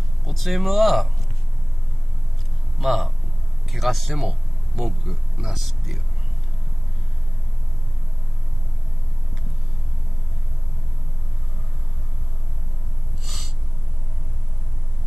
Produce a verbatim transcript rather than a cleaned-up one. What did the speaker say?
ポチエムは、まあ、怪我しても文句なしっていう。